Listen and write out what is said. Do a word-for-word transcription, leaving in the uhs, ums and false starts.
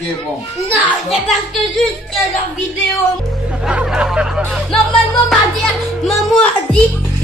Bon. Non, c'est parce que juste la vidéo. Normalement, maman a dit.